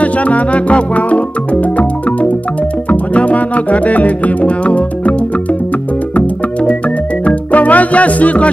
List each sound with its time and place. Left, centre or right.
0.0 s music: left